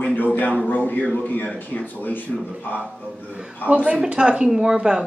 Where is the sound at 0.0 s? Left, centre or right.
Left.